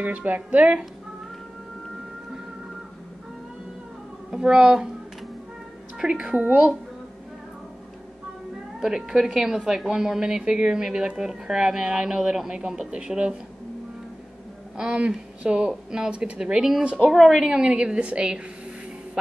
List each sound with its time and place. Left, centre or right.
0.0 s speech: right
4.3 s speech: centre
5.9 s a woman's voice: centre
8.8 s speech: centre
14.8 s a woman's voice: centre
17.1 s a woman's voice: centre
17.5 s a woman's voice: centre